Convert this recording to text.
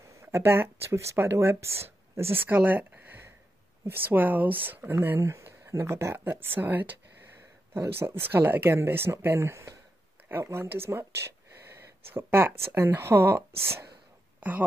A bat with spider webs. There's a skullet with swirls, and then another bat that side. That looks like the skullet again, but it's not been outlined as much. It's got bats and hearts. A heart.